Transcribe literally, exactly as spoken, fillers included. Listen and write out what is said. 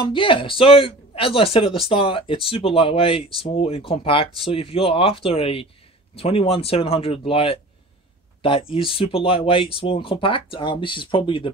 Um, yeah, so as I said at the start, it's super lightweight, small and compact. So if you're after a twenty-one seven hundred Lite that is super lightweight, small and compact, um, this is probably the